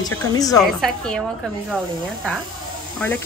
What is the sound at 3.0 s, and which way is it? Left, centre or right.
Speech, centre.